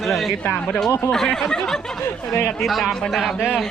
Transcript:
เลิกติดตามเพิ่นเด้อโอ้บ่แม่นได้ก็ติดตามเพิ่นนะครับเด้อ